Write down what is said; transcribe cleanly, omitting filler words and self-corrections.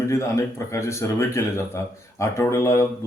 अनेक प्रकारचे सर्वे केले जातात. आठवड्याला.